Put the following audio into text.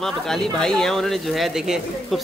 बकाली भाई हैं, उन्होंने जो है देखें।